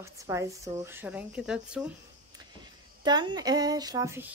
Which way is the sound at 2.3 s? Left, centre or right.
Centre.